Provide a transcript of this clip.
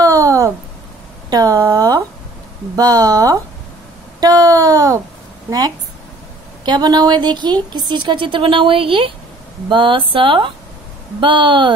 ट ब tub. Next क्या बना हुआ है देखिए, किस चीज का चित्र बना हुआ है ये? ब स बस।